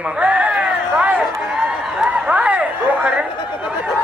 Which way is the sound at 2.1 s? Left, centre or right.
Right.